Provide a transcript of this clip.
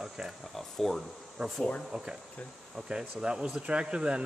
Okay. Ford. Or Ford. Okay. Okay. Okay, so that was the tractor then.